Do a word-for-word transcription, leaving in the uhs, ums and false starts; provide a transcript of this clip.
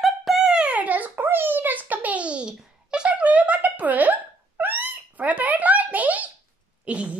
A bird as green as can be. Is there room on the broom for a bird like me?